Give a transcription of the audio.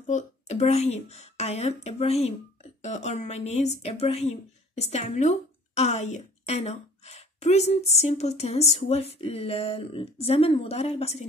إبراهيم، I am إبراهيم or my name is إبراهيم، نستعملو I، أنا. Present simple tense هو الزمن المضارع البسيط.